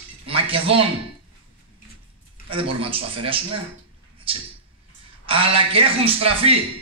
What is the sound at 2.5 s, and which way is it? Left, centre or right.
Speech, centre.